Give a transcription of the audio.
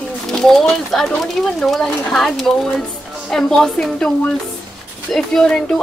These molds, I don't even know that he had molds, embossing tools. So if you're into